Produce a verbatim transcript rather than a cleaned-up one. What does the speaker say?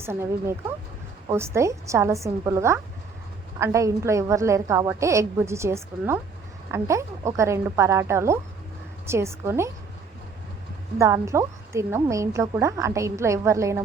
అనేవి మీకు వస్తాయి చాలా సింపుల్గా. అంటే ఇంట్లో ఎవరు లేరు కాబట్టి ఎగ్ బుర్జీ చేసుకున్నాం. అంటే ఒక రెండు పరాటాలు చేసుకొని దాంట్లో తిన్నాం. మీ ఇంట్లో కూడా అంటే ఇంట్లో ఎవరు లేనప్పుడు.